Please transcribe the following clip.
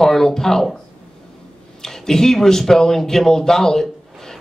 Carnal power. The Hebrew spelling Gimel Dalet